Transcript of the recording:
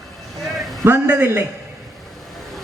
வந்ததில்லை.